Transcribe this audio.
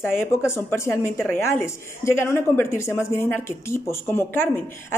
Época son parcialmente reales, llegaron a convertirse más bien en arquetipos, como Carmen,